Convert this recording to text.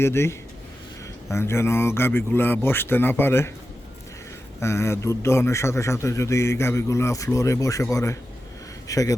দিই যেন গাভীগুলা বসতে না পারে। দুধ দহনের সাথে সাথে যদি গাভীগুলা ফ্লোরে বসে পড়ে, সেক্ষেত্রে।